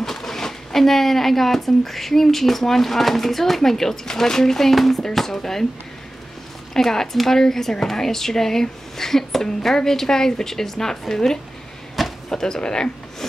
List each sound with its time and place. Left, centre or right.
0.0 s speech: centre
6.7 s speech: centre